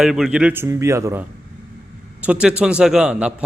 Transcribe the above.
불기를 준비하더라. 첫째 천사가 나팔.